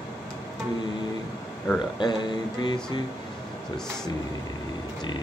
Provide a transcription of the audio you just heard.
B, or A, B, C, so C, D,